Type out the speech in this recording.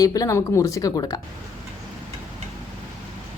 ഷേപ്പിൽ നമുക്ക് മുറിച്ചൊക്കെ കൊടുക്കാം.